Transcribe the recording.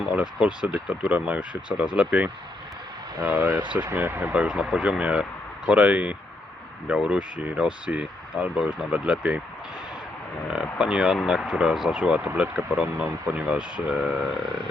Ale w Polsce dyktatura ma już się coraz lepiej. Jesteśmy chyba już na poziomie Korei, Białorusi, Rosji, albo już nawet lepiej. Pani Joanna, która zażyła tabletkę poronną, ponieważ